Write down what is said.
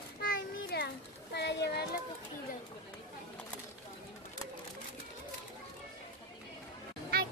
Ay, mira, para llevarlo cogido.